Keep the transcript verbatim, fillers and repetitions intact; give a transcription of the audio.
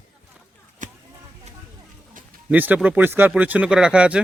নিচটা পুরো পরিষ্কার পরিচ্ছন্ন করে রাখা আছে।